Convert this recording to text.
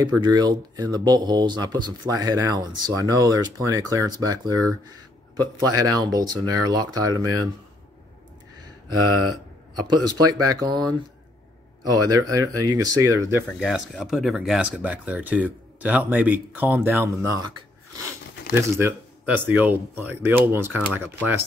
Taper drilled in the bolt holes, and I put some flathead Allens. So I know there's plenty of clearance back there. Put flathead Allen bolts in there, Loctited them in. I put this plate back on. Oh, and there, and you can see there's a different gasket. I put a different gasket back there too to help maybe calm down the knock. This is that's the old, like the old one's kind of like a plastic.